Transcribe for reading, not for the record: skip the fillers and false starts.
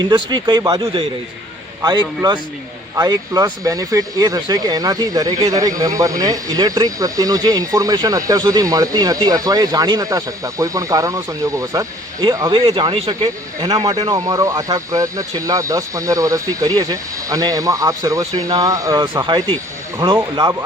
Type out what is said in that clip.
Industry કઈ બાજુ જઈ રહી છે. આ એક પ્લસ બેનિફિટ એ થશે કે એનાથી દરેકે દરેક મેમ્બરને ઇલેક્ટ્રિક પ્રત્યેનું જે ઇન્ફોર્મેશન અત્યાર સુધી મળતી નથી અથવા એ જાણી નહોતા શકતા કોઈ પણ કારણો સંજોગો વસાત, એ હવે એ જાણી શકે. એના માટેનો અમારો અથાગ પ્રયત્ન છેલ્લા 10-15 વર્ષથી કરીએ છીએ અને એમાં આપ સર્વશ્રીના સહાયથી ઘણો લાભ.